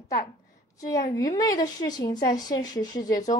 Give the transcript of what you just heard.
但这样愚昧的事情在现实世界中。